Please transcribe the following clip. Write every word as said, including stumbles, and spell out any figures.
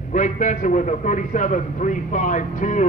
Greg Benson with a thirty-seven three five two.